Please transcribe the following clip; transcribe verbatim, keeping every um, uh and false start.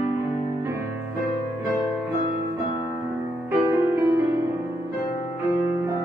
(no speech)